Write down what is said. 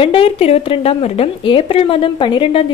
2022ஆம் வருடம் ஏப்ரல் மாதம் 12ஆம்.